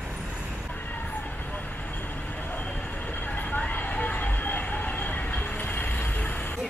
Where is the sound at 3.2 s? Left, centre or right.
Left.